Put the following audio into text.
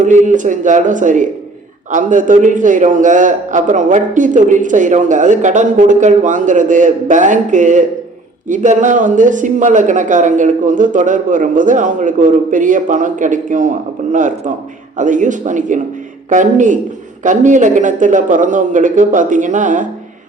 தொழில் செஞ்சாலும் சரி, அந்த தொழில் செய்கிறவங்க, அப்புறம் வட்டி தொழில் செய்கிறவங்க, அது கடன் கொடுக்கல் வாங்குறது, பேங்க்கு, இதெல்லாம் வந்து சிம்ம லக்னக்காரங்களுக்கு வந்து தொடர்பு வரும்போது அவங்களுக்கு ஒரு பெரிய பணம் கிடைக்கும் அப்படின்னு அர்த்தம். அதை யூஸ் பண்ணிக்கணும். கன்னி லக்னத்தில் பிறந்தவங்களுக்கு பார்த்திங்கன்னா